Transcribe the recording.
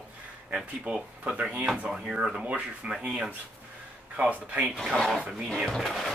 and people put their hands on here, or the moisture from the hands cause the paint to come off immediately.